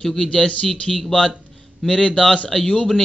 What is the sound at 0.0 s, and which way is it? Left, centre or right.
Speech, centre.